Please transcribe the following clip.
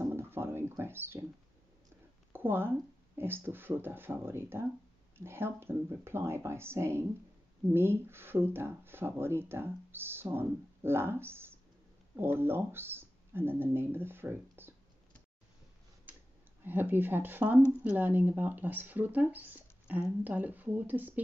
Someone the following question. ¿Cuál es tu fruta favorita? And help them reply by saying, mi fruta favorita son las or los, and then the name of the fruit. I hope you've had fun learning about las frutas, and I look forward to speaking.